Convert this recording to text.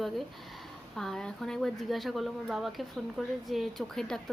আগে। আর এখন একবার জিজ্ঞাসা করলাম আমার বাবাকে ফোন করে যে চোখের ডাক্তার।